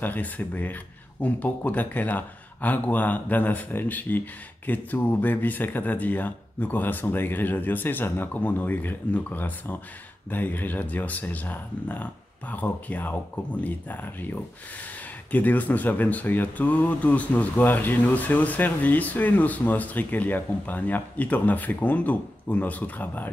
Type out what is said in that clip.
A receber um pouco daquela água da nascente que tu bebes a cada dia no coração da Igreja Diocesana, como no coração da Igreja Diocesana, paroquial, comunitário. Que Deus nos abençoe a todos, nos guarde no seu serviço e nos mostre que Ele acompanha e torna fecundo o nosso trabalho.